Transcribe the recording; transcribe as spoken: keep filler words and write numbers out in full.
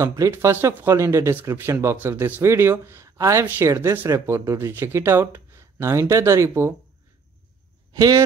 Complete. First of all, in the description box of this video, I have shared this repo. Do check it out. Now enter the repo. Here.